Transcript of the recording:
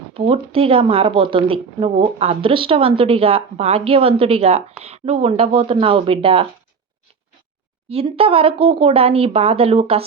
పూర్తిగా మారబోతుంది. నువ్వు అదృష్టవంతుడిగా, భాగ్యవంతుడిగా నువ్వు ఉండబోతున్నావు బిడ్డ. ఇంతవరకు కూడా నీ బాధలు,